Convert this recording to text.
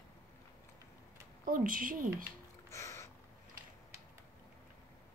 Oh, jeez.